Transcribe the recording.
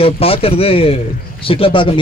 பார்க்கறது சிட்லப்பாக்கம்.